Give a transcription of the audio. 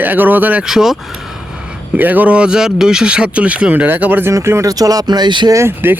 11,100, 11,247 kilometre, একেবারে 0 kilometre চলা। আপনারা এসে দেখে।